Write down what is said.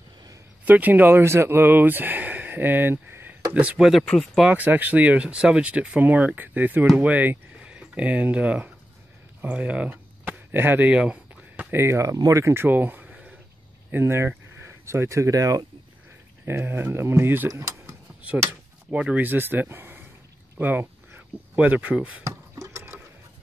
$13 at Lowe's, and this weatherproof box, actually I salvaged it from work. They threw it away, and it had a motor control in there, so I took it out, and I'm going to use it so it's water resistant, well, weatherproof.